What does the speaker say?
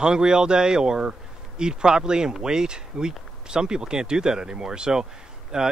Hungry all day or eat properly and wait. Some people can't do that anymore. So